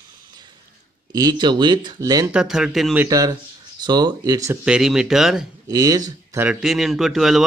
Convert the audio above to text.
Each with length 13 meter. So its perimeter is 13 into 12.